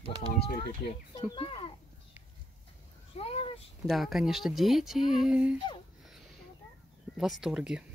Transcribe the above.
The horns will hit you. Да, конечно, дети в восторге.